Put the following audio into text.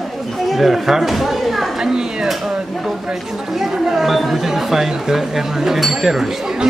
Their heart. Они добрые, чувствуют. But we didn't find any terrorist. Но